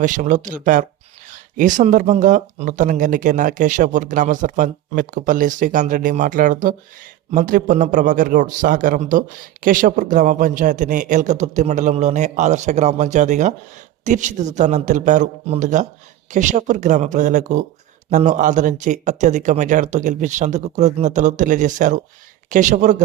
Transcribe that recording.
సమావేశంలో తెలిపారు. ఈ సందర్భంగా నూతనంగా ఎన్నికైన కేశాపూర్ గ్రామ సర్పంచ్ మెత్కుపల్లి శ్రీకాంత్ రెడ్డి మాట్లాడుతూ మంత్రి పొన్నం ప్రభాకర్ గౌడ్ సహకారంతో కేశాపూర్ గ్రామ పంచాయతీని ఎల్కతుర్తి మండలంలోనే ఆదర్శ గ్రామ పంచాయతీగా తీర్చిదిద్దుతానని తెలిపారు. ముందుగా కేశాపూర్ గ్రామ ప్రజలకు నన్ను ఆదరించి అత్యధిక మెజార్టీతో గెలిపించినందుకు కృతజ్ఞతలు తెలియజేశారు. కేశాపూర్.